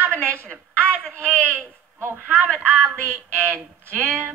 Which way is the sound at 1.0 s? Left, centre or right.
Left.